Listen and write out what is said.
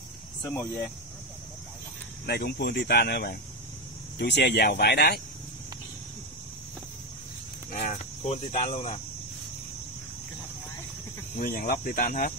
Sơn màu vàng. Đây cũng full titan nữa các bạn. Chủ xe vào vải đáy. Nè, full titan luôn nè. Nguyên dàn lốc titan hết.